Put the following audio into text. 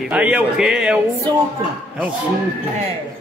Aí é o quê? É o suco. É o suco. É.